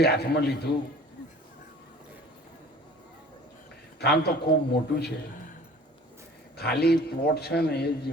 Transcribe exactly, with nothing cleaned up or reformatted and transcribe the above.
હાથમાં લીધું. કામ તો ખૂબ મોટું છે. ખાલી પ્લોટ છે ને એ જ.